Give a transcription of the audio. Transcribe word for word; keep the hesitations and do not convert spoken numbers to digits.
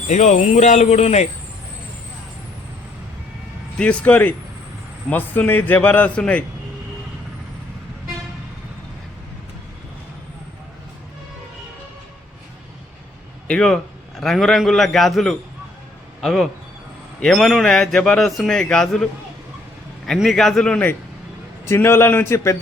ఇగో ఉంగరాలు కూడా ఉన్నాయి, తీసుకోరి. మస్తున్నాయి, జబర్దస్త్ ఉన్నాయి. ఇగో రంగురంగుల గాజులు. అగో ఏమని ఉన్నాయా, జబర్దస్త్ ఉన్నాయి గాజులు. అన్ని గాజులు ఉన్నాయి, చిన్నోళ్ళ నుంచి పెద్ద.